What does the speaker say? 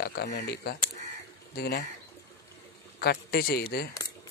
ആക്കാൻ വേണ്ടിയൊക്കെ ഇതിങ്ങനെ കട്ട് ചെയ്ത്.